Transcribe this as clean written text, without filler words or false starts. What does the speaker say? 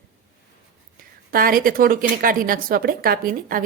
તો આ રીતે થોડુંક એને કાઢી નાખશું આપણે કાપીને. આવી.